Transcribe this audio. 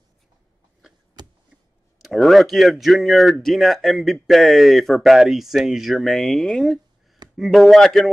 Rookie of Junior Dina Mbappe for Paris Saint-Germain. Black and